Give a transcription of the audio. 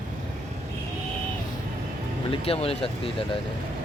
വിളിക്കാൻ പോലും ശക്തിയില്ലല്ലോ അതിന്.